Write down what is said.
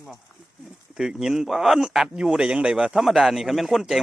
ถือหินป้อนมึงอัดอยู่ได้ยังไงวะธรรมดานี่คันแม่นคนใจ